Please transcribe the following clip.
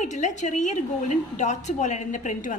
ആയിട്ടുള്ള ചെറിയൊരു golden dots പോലെയാണ് ഇതിന്റെ പ്രിന്റ്.